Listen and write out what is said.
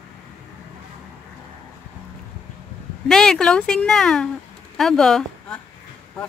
Hindi, closing na. Aba.